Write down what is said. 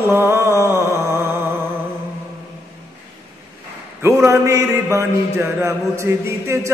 কোরআনের বাণী যারা মুছে দিতে।